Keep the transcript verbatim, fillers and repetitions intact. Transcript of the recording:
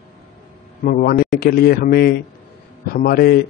मंगवाने के लिए हमें हमारे।